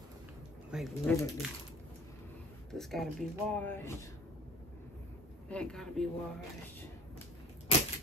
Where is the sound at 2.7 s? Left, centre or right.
Centre.